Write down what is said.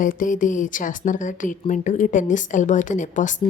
అయితే ఇది చేస్తున్నారు కదా ట్రీట్మెంట్. ఈ టెన్నిస్ ఎల్బో అయితే నొప్పి వస్తుంది.